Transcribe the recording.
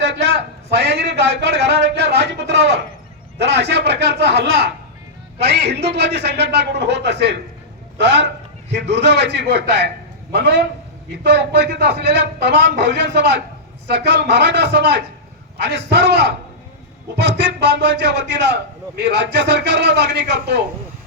सयाजी गायकवाड घराण्यातल्या राजपुत्रावर जर अशा प्रकारचा हल्ला काही हिंदुत्वादी संघटनाकडून होत असेल तर ही दुर्दैवाची गोष्ट आहे. म्हणून इथं उपस्थित असलेल्या तमाम बहुजन समाज, सकल मराठा समाज आणि सर्व उपस्थित बांधवांच्या वतीनं मी राज्य सरकारला मागणी करतो.